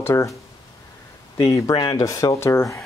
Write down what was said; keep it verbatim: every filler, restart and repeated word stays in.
The brand of filter.